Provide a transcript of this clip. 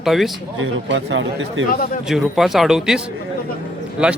27. 05 38 23. 05 38 last.